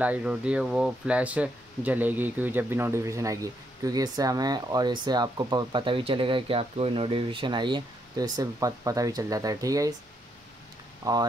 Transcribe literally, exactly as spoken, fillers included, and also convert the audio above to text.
Light होती है वो फ्लैश जलेगी, क्योंकि जब भी नोटिफिकेशन आएगी, क्योंकि इससे हमें और इससे आपको पता भी चलेगा कि आपको नोटिफिकेशन आई है, तो इससे पता भी चल जाता है, ठीक है इस। और।